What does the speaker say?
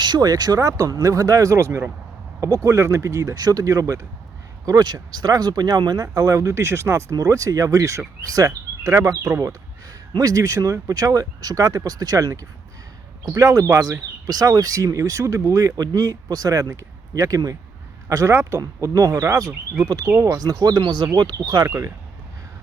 Що, якщо раптом не вгадаю з розміром або колір не підійде, що тоді робити? Коротше, страх зупиняв мене, але у 2016 році я вирішив: все, треба пробувати. Ми з дівчиною почали шукати постачальників. Купляли бази, писали всім, і усюди були одні посередники, як і ми. Аж раптом одного разу випадково знаходимо завод у Харкові.